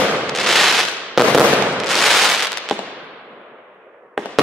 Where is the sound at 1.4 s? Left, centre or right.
Right.